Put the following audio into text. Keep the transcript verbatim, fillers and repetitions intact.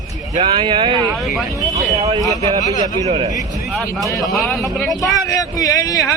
જ્યાં અહીંયા એ પેલા બીજા પીલો રે. બાર એકવી.